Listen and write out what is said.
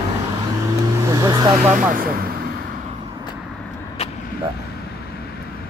Sunt voi sta pe masă. Da.